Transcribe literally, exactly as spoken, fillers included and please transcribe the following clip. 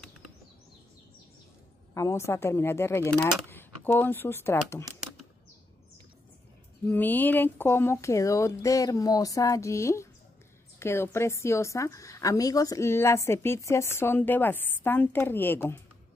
Vamos a terminar de rellenar con sustrato. Miren cómo quedó de hermosa allí. Quedó preciosa. Amigos, las epixias son de bastante riego.